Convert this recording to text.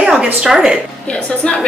I'll get started. Yeah, so it's not